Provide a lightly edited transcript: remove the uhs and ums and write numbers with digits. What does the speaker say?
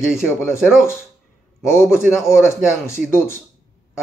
JC Opola, Xerox, maubos din ang oras niyang si Dutz.